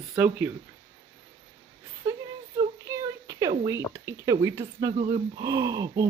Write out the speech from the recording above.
So cute. He's so cute. I can't wait. I can't wait to snuggle him. Oh.